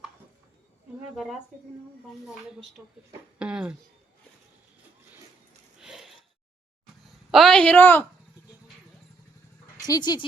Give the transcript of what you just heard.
ಬರಾಸ್ತಿದ್ವಿ ನಾವು, ಬಂದು ಅಲ್ಲೇ ಬಸ್ ಸ್ಟಾಪ್. ಹಾಂ, ಓಯ್ ಹೀರೋ, ಛೀ ಛೀ ಛೀ.